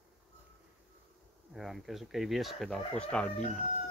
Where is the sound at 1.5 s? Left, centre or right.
Centre.